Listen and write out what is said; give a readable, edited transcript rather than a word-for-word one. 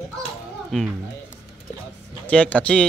Ces kav tsij.